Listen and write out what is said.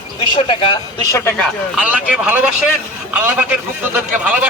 200 টাকা, 200 টাকা। আল্লাহকে ভালোবাসেন, আল্লাহ পাকের গুপ্তধনকে ভালোবাসেন।